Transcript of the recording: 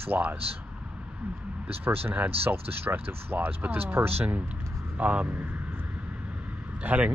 Flaws. This person had self-destructive flaws, but this person had